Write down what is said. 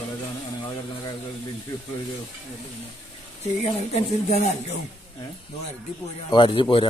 ചെയ്യണക്കനുസരിച്ചാണല്ലോ. വരുതി പോരാ. വരുതി പോരാ.